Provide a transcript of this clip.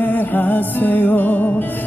하세요.